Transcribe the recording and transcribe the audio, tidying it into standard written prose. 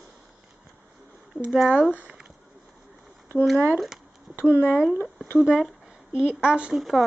Delph, Tuner i Ashley Cole.